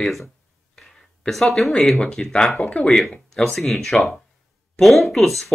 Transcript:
Beleza. Pessoal, tem um erro aqui, tá? Qual que é o erro? É o seguinte, ó. Pontos.